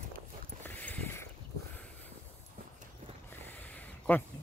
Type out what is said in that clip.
Come on.